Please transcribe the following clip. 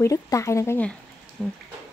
Bị đứt tay nè cả nhà.